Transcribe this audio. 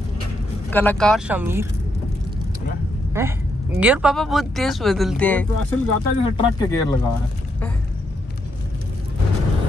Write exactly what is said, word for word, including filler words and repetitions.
कलाकार शमीर गियर पापा बहुत तेज बदलते हैं। तो ऐसे लगाता है जैसे ट्रक के गियर लगा रहा है।